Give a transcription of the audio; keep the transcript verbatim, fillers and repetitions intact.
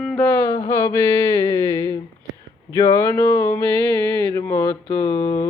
হবে জনমের মতো।